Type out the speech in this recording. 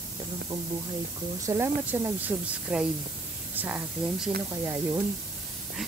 Ito lang pong buhay ko. Salamat sa nag-subscribe sa akin. Sino kaya yun?